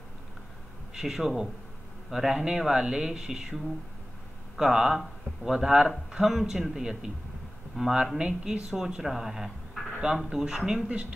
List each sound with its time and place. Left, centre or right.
0.9 s speech: centre
10.9 s speech: right